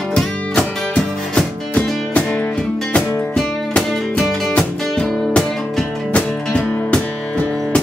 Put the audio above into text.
(no speech)